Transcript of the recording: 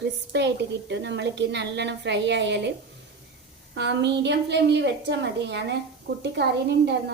Crispy ആയിട്ട് കിട്ടും. നമ്മൾക്ക് നല്ലോണം ഫ്രൈ ആയാൽ മീഡിയം ഫ്ലെയിമിൽ വെച്ചാൽ മതി. ഞാൻ കുട്ടി കറിയുണ്ടായിരുന്നു.